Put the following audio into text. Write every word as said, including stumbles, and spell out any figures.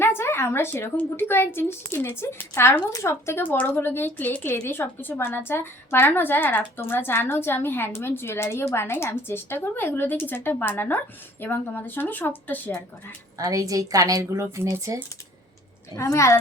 যায়। আমরা সেরকম গুটি কয়েক জিনিস কিনেছি, তার মধ্যে সব থেকে বড় হলো গিয়ে ক্লে। ক্লে দিয়ে সব কিছু বানা যায়, বানানো যায়। আর আপ- তোমরা জানো যে আমি হ্যান্ডমেড জুয়েলারিও বানাই। আমি চেষ্টা করবো এগুলো দিয়ে কিছু একটা বানানোর এবং তোমাদের সঙ্গে সবটা শেয়ার করার। আর এই যে এই কানেরগুলো কিনেছে, এই আমি আলাদা।